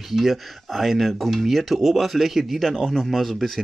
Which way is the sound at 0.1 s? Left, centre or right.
Centre.